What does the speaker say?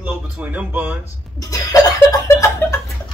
Between them buns.